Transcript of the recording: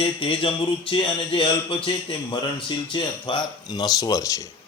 તે જ અમૃત છે અને જે અલ્પ છે તે મરણશીલ છે અથવા નશ્વર છે.